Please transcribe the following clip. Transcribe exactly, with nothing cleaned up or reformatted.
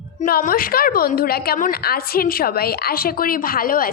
নমস্কার বন্ধুরা, কেমন আছেন সবাই? আশা করি ভালো।